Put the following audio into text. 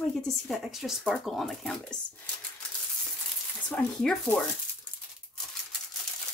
I get to see that extra sparkle on the canvas. That's what I'm here for.